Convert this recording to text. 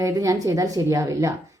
ഇത് ഞാൻ ചെയ്താൽ ശരിയാവില്ല.